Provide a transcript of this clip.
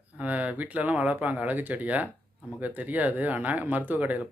வீட்டிலலாம் வளர்ப்பாங்க அழகு செடியை, நமக்கு தெரியாது. ஆனால் மருத்துவ கடையில்.